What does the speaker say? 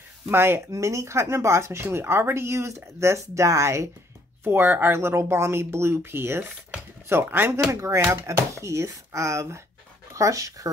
My mini cut and emboss machine. We already used this die for our little balmy blue piece. So I'm going to grab a piece of crushed